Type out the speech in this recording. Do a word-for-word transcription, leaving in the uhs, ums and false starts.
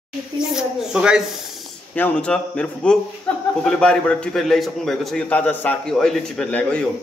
So guys, यहाँ हुनुहुन्छ मेरो फुपू। फुपूले बारीबाट टिपेर ल्याइसक्नु भएको छ यो ताजा साग। यो अहिले टिपेर ल्याएको यो।